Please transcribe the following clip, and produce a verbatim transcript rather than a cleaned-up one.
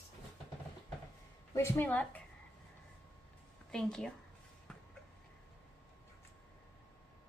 Wish me luck. Thank you.